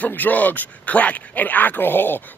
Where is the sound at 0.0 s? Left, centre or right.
Left.